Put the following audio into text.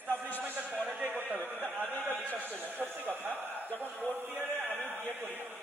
এস্টাবলিশমেন্টের পরে যেয়ে করতে হবে, কিন্তু আমি এটা বিশ্বাস করি না। সত্যি কথা, যখন ফোর্থ ইয়ারে আমি বিয়ে করি।